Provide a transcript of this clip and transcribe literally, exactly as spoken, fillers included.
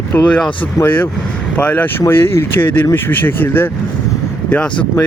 Mutluluğu yansıtmayı, paylaşmayı ilke edilmiş bir şekilde yansıtmayı.